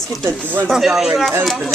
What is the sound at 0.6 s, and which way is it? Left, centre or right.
Speech, centre.